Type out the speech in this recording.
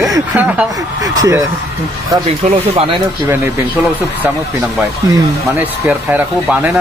दा बेंटलावसो बानायनो फैबाय नै, बेंटलावसो फिसामो फैनांबाय। माने स्पेयार टायारखौबो बानायना।